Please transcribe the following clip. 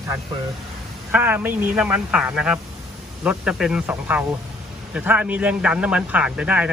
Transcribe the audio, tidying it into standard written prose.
Transfer ถ้าไม่มีน้ำมันผ่านนะครับ รถจะเป็นสองเพลาแต่ถ้ามีแรงดันน้ำมันผ่านไปได้นะ